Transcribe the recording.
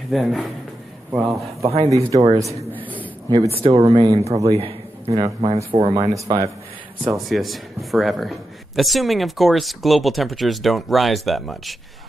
Then, well, behind these doors, it would still remain probably, -4 or -5 Celsius forever. Assuming, of course, global temperatures don't rise that much.